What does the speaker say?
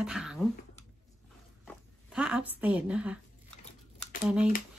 ถาง ถ้า upstate นะคะ แต่ใน